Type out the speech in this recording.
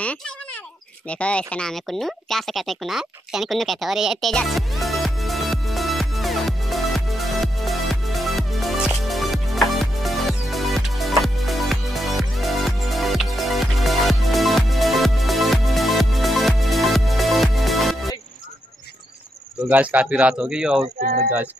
देखो इसका नाम है कुन्नू, प्यार से कहते हैं कुणाल, यानी कुन्नू कहते हैं। और ये तेजस। तो गाइस काफ़ी रात हो गई और गाइस।